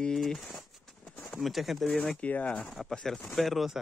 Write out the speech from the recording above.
Y mucha gente viene aquí a pasear a sus perros,